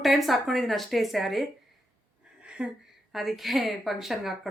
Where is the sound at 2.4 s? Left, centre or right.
Centre.